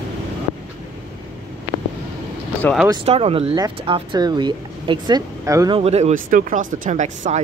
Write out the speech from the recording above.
So I will start on the left after we exit. I don't know whether it will still cross the turnback side.